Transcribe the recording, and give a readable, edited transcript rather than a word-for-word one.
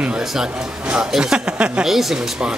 It's not. It was an amazing response.